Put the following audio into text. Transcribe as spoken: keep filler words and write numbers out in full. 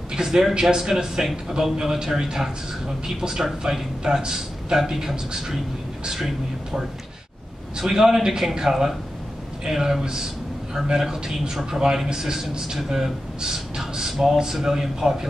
Because they're just going to think about military taxes, because when people start fighting, that's, that becomes extremely, extremely important. So we got into Kinkala, and I was, our medical teams were providing assistance to the small civilian population.